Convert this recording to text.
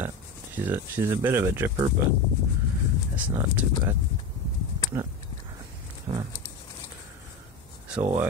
She's a bit of a dripper, but that's not too bad. No. Come on. So